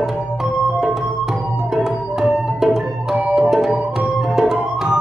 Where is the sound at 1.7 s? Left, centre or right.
Centre.